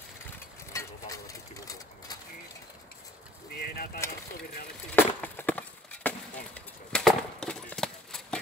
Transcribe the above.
Se on tarkoitettu sivutuotannossa. Niin ei nää taida olla kovin realistisia. On, mutta se on.